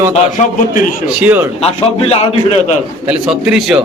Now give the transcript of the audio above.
সব 3200। শিওর? আর সব দিলে আরো 200 টাকা তার। তাহলে 3600।